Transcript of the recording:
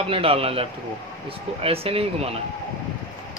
आपने डालना है लेफ्ट को, इसको ऐसे नहीं घुमाना है।